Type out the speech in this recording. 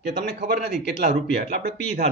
કે તમને ખબર નથી કેટલા રૂપિયા, એટલે આપણે પી.